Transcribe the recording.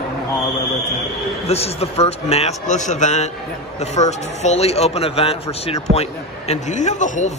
Omaha, wherever it's at. This is the first maskless event, the first fully open event for Cedar Point. Yeah. And do you have the whole